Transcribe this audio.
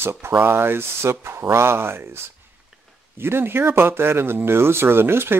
Surprise, surprise. You didn't hear about that in the news or the newspaper.